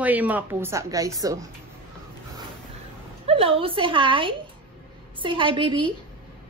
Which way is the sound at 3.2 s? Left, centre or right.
Centre.